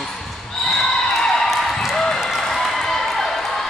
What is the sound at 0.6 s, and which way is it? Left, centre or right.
Basketball bounce, centre.